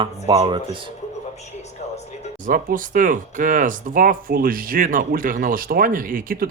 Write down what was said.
Бавитись. Запустив CS2 Full HD на ультраналаштуваннях, і які тут